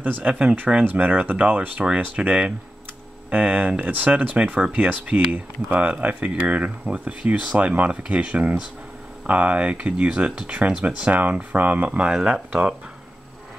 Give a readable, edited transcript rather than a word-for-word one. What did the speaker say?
This FM transmitter at the dollar store yesterday, and it said it's made for a PSP, but I figured with a few slight modifications I could use it to transmit sound from my laptop.